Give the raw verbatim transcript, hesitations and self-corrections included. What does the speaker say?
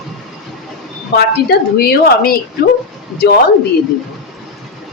বাটিটা ধুয়েও আমি একটু জল দিয়ে দেব।